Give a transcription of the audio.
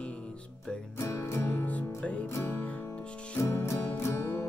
Knees, begging you please, baby, to show me your.